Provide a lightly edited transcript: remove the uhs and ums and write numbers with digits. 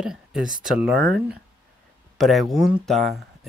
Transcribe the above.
Is to learn. Pregunta.